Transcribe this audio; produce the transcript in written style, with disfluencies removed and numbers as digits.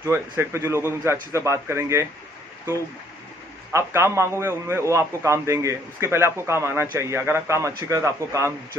जो सेट पे जो लोग हैं उनसे अच्छे से बात करेंगे तो आप काम मांगोगे उनमें वो आपको काम देंगे। उसके पहले आपको काम आना चाहिए। अगर आप काम अच्छे करें तो आपको काम